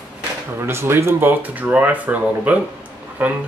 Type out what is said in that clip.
I'm going to just leave them both to dry for a little bit.